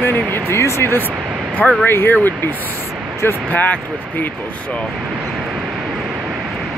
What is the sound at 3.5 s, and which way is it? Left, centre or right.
Speech, left.